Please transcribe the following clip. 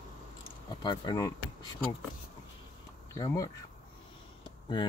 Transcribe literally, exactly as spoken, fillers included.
A pipe I don't smoke that much. And